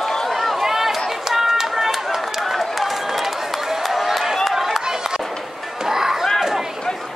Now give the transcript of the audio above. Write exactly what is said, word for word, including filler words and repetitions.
Yes, good job, right.